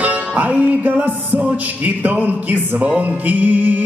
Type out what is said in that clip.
А и голосочки тонкие, звонкие.